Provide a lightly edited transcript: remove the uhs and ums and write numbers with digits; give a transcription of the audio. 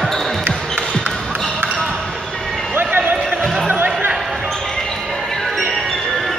もう一回、もう一回、もう一回。